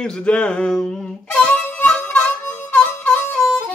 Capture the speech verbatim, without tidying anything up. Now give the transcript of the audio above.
Down.